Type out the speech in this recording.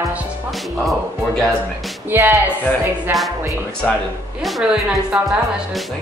Eyelashes fluffy. Oh, orgasmic. Yes, okay. Exactly. I'm excited. You have really nice soft eyelashes. Thank